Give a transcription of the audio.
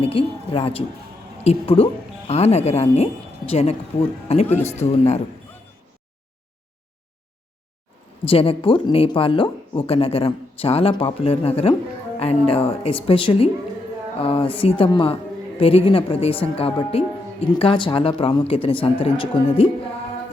రాజు. ఇప్పుడు ఆ నగరాన్నే జనక్పూర్ అని పిలుస్తూ ఉన్నారు. జనక్పూర్ నేపాల్లో ఒక నగరం, చాలా పాపులర్ నగరం. అండ్ ఎస్పెషలీ సీతమ్మ పెరిగిన ప్రదేశం కాబట్టి ఇంకా చాలా ప్రాముఖ్యతని సంతరించుకున్నది.